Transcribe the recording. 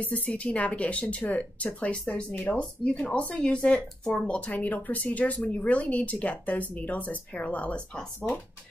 Use the CT navigation to place those needles. You can also use it for multineedle procedures when you really need to get those needles as parallel as possible.